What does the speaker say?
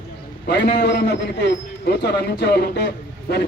పైన ఎవరన్నా దీనికి ప్రోత్సాహం అందించే వాళ్ళు ఉంటే దాన్ని.